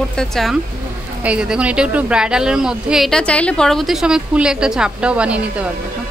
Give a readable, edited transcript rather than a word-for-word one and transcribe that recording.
করতে চান, এই যে দেখুন, এটা একটু ব্রাইডালের মধ্যে, এটা চাইলে পরবর্তী সময় খুলে একটা ঝাপটাও বানিয়ে নিতে পারবে।